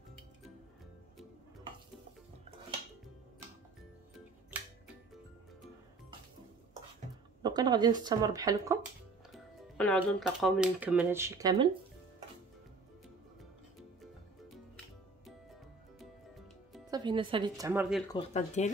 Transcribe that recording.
Donc أنا غادي نستمر بحال هكا ونعاودو نتلاقاو ملي نكمل هادشي كامل. صافي هنا ساليت التعمار ديال الكوغطات ديالي.